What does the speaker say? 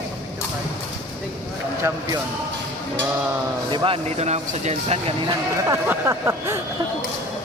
Ang champion. Wow. Di ba? Andito na ako sa Gensan kanina.